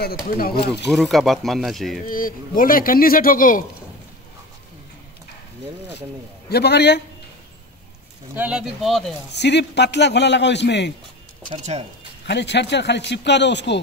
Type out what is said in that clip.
गुरु का बात मानना चाहिए। बोल रहे कन्नी से ठोको। ये पकड़िए, भी बहुत है। सिर्फ पतला घोला लगाओ इसमें, खाली छर छर, खाली चिपका दो उसको।